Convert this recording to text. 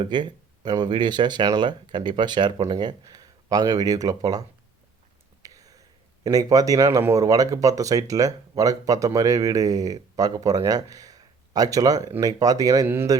நம்ம வீடியோஸை சேனலை கண்டிப்பாக ஷேர் பண்ணுங்கள். வாங்க வீடியோக்குள்ளே போகலாம். இன்றைக்கி பார்த்தீங்கன்னா நம்ம ஒரு வடக்கு பார்த்த சைட்டில் வடக்கு பார்த்த மாதிரியே வீடு பார்க்க போகிறோங்க. ஆக்சுவலாக இன்றைக்கி பார்த்தீங்கன்னா இந்த